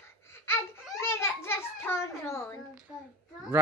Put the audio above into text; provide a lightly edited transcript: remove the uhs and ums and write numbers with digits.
And then it just turns on.